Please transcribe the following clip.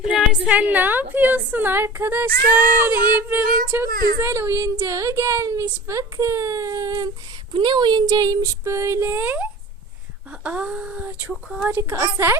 Ebrar, sen ne yapıyorsun arkadaşlar? Ebrar'ın çok güzel oyuncağı gelmiş bakın. Bu ne oyuncağıymış böyle? Aa, çok harika. Asel.